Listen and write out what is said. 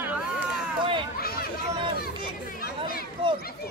Point, Suchona 6, Alif 4.